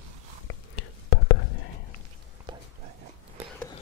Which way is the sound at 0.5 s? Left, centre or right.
Left.